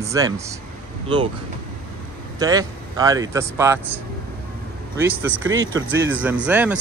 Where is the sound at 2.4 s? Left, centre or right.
Centre.